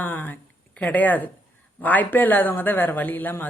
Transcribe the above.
கிடையாது. வாய்ப்பே இல்லாதவங்க தான் வேறு வழி இல்லாமல்.